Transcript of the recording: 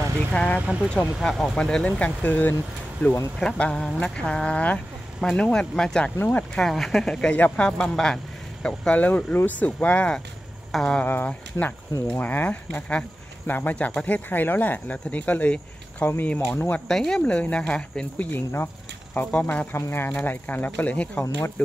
สวัสดีค่ะท่านผู้ชมค่ะออกมาเดินเล่นกลางคืนหลวงพระบางนะคะ มานวดมาจากนวดค่ะ กายภาพบำบัดก็แล้วรู้สึกว่า หนักหัวนะคะ หนักมาจากประเทศไทยแล้วแหละ แล้วทีนี้ก็เลยเขามีหมอนวดเต็มเลยนะคะ เป็นผู้หญิงเนาะเขาก็มาทำงานอะไรกัน แล้วก็เลยให้เขานวดดู